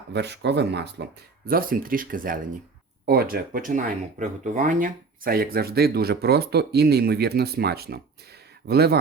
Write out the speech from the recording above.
Вершкове масло. Зовсім трішки зелені. Отже, починаємо приготування. Все, як завжди, дуже просто і неймовірно смачно. Вливаємо.